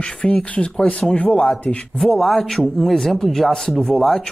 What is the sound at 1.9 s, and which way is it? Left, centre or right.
Speech, centre.